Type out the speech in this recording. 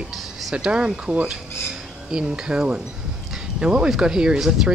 So Durham Court in Kirwan. Now what we've got here is a